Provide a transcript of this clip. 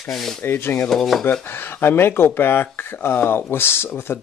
Kind of aging it a little bit. I may go back with a